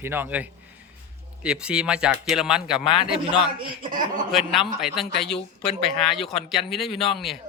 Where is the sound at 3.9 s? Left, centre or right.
Right.